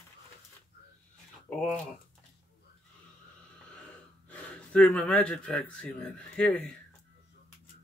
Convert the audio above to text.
Oh wow. Three of my magic packs came in. Yay.